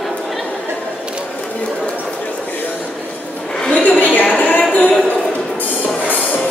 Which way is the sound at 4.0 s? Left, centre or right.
Left.